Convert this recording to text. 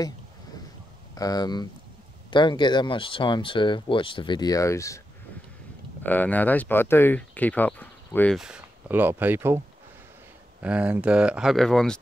Don't get that much time to watch the videos nowadays, but I do keep up with a lot of people, and I hope everyone's